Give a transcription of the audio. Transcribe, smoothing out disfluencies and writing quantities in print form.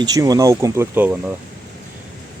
І чим вона укомплектована.